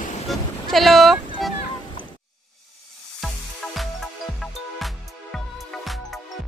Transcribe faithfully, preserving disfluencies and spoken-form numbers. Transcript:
चलो।